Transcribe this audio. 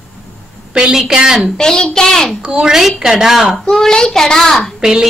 Pelican. Pelican. கூழைக்கடா. கூழைக்கடா.